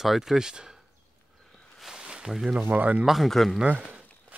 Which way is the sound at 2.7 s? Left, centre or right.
Right.